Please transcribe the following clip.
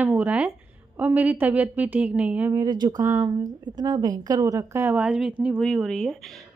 हो रहा है और मेरी तबीयत भी ठीक नहीं है, मेरे जुकाम इतना भयंकर हो रखा है, आवाज़ भी इतनी बुरी हो रही है।